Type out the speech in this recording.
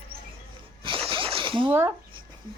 నువ్వు?